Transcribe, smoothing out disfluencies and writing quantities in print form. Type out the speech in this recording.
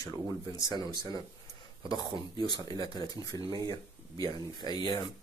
الأقول بين سنة وسنة، تضخم بيوصل إلى 30% يعني في أيام.